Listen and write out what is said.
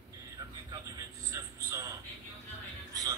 N ap gen 99 pousan.